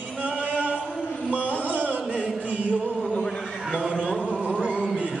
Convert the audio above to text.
মানে কিয় মৰমী।